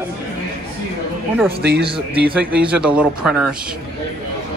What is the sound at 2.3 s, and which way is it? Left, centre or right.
A man's voice, centre.